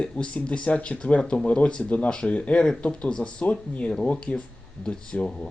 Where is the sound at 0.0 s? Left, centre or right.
Left.